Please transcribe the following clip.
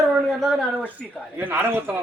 2 గంటలకు నాన్న వచ్చి పీకాలి. ఇక నాన్న మొత్తం.